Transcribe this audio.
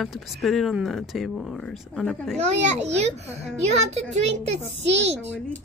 Have to spit it on the table or on a plate. No, yeah, you have to drink the seed.